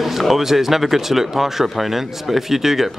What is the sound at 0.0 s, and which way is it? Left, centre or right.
Speech, centre.